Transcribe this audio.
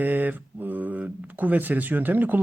Kuvvet serisi yöntemini kullanabiliriz.